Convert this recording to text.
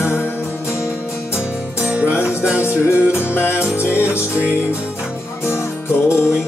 Runs down through the mountain stream, cold wind.